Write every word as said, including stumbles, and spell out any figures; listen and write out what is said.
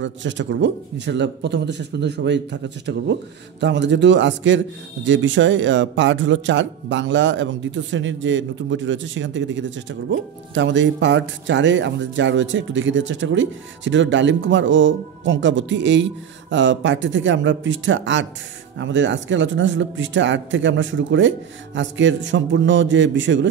চেষ্টা করব ইনশাল্লাহ। প্রথমত শেষ পর্যন্ত সবাই থাকার চেষ্টা করব। তো আমাদের যেহেতু আজকের যে বিষয় পাঠ হলো চার, বাংলা এবং দ্বিতীয় শ্রেণীর যে নতুন বইটি রয়েছে সেখান থেকে দেখিয়ে দেওয়ার চেষ্টা করব। তো আমাদের এই পার্ট চারে আমাদের যা রয়েছে একটু দেখিয়ে দেওয়ার চেষ্টা করি। সেটা হলো ডালিম কুমার ও কঙ্কাবতী। এই পার্টটি থেকে আমরা পৃষ্ঠা আট, আমাদের আজকের আলোচনা হলো পৃষ্ঠা আট থেকে আমরা শুরু করে আজকের সম্পূর্ণ যে বিষয়গুলো।